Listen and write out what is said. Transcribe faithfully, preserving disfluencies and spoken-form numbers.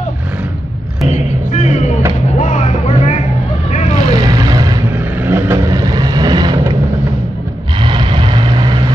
Two, one, we're back. Emily.